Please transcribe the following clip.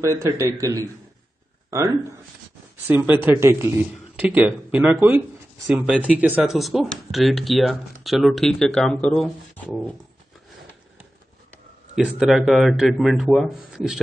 अनसिम्पैथेटिकली, ठीक है, बिना कोई सिंपैथी के साथ उसको ट्रीट किया। चलो ठीक है, काम करो। तो इस तरह का ट्रीटमेंट हुआ। इस।